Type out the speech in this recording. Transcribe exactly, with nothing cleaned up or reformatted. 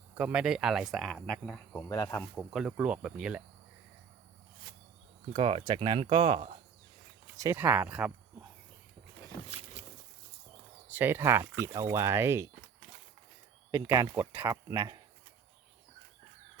ก็ไม่ได้อะไรสะอาดนักนะ ผมเวลาทำผมก็ลวกๆแบบนี้แหละ ก็จากนั้นก็ ใช้ถาดครับ ใช้ถาดปิดเอาไว้ เป็นการกดทับนะ